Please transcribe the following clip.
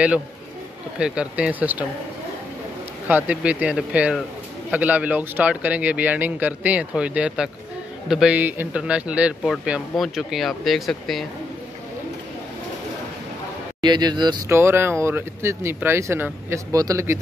ले लो तो फिर करते हैं सिस्टम, खाते पीते हैं तो फिर अगला व्लॉग स्टार्ट करेंगे। अभी एंडिंग करते हैं थोड़ी देर तक। Dubai international airport पे हम पहुंच चुके हैं, आप देख सकते हैं। ये जो इधर स्टोर है और इतनी इतनी प्राइस है ना इस बोतल की।